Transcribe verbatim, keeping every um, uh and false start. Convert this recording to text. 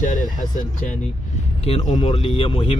شارع الحسن الثاني كاين أمور اللي هي مهمة.